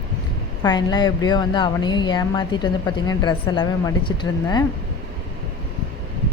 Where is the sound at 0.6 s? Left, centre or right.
Centre.